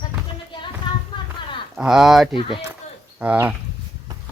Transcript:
हा, ठीक आहे. हा.